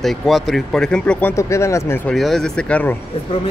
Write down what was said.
Y por ejemplo, ¿cuánto quedan las mensualidades de este carro? Es promedio.